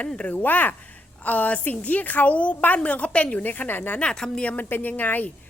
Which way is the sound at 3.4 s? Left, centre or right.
Left.